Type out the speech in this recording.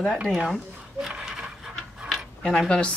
That down. And I'm going to